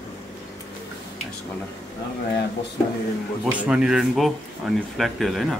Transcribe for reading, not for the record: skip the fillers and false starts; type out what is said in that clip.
Nice colour. यहाँ बोसमानी rainbow. बोसमानी rainbow अनि flag tell होइन।